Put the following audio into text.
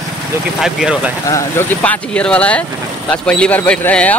जो कि 5 गियर वाला है। हाँ, जो कि 5 गियर वाला है। तो आज पहली बार बैठ रहे हैं।